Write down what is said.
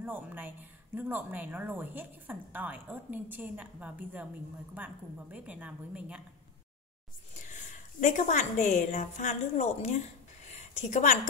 Lộm này, nước lộm này nó nổi hết cái phần tỏi ớt lên trên ạ. Và bây giờ mình mời các bạn cùng vào bếp để làm với mình ạ. Đây các bạn, để là pha nước lộm nhé. Thì các bạn.